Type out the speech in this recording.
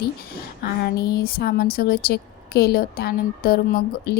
आणि सामान सगळं चेक केलं. त्यानंतर मग.